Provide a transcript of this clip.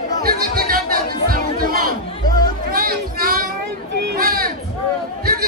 PDP candidate is 71. Wait now, wait. PDP.